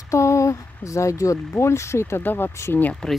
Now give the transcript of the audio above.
Зайдет больше, и тогда вообще не опрыскивать.